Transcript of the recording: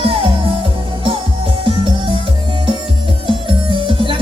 (no speech)